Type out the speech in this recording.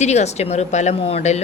ഒത്തിരി കസ്റ്റമർ പല മോഡലിലും.